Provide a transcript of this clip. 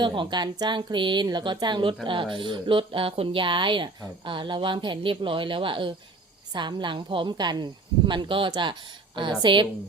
รื่องของการจ้างเครนแล้วก็จ้างรถ ทั้งอะไรด้วย รถขนย้ายน่ะ ครับ เราวางแผนเรียบร้อยแล้วว่าเออสามหลังพร้อมกัน มันก็จะ ประหยัด save ลง